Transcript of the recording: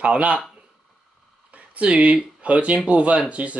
好，那至于合金部分，其实。